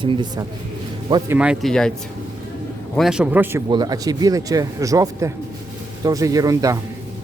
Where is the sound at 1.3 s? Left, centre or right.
Centre.